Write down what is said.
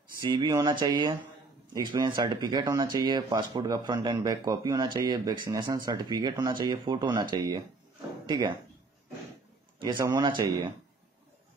CV होना चाहिए, experience certificate होना चाहिए, पासपोर्ट का front end back copy होना चाहिए, वैक्सीनेशन सर्टिफिकेट होना चाहिए, फोटो होना चाहिए, ठीक है, ये सब होना चाहिए।